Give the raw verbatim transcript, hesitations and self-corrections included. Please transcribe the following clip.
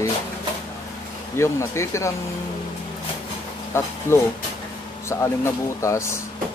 Yung natitirang tatlo sa anim na butas.